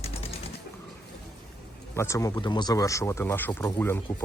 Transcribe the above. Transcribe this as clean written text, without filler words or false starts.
На цьому будемо завершувати нашу прогулянку.